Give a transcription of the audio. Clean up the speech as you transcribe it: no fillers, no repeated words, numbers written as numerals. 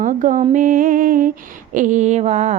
ગમે એવા.